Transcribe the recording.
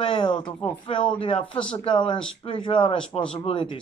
Fail to fulfill their physical and spiritual responsibilities.